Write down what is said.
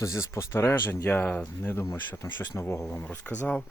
Зі спостережень, я не думаю, що я там щось нового вам розказав.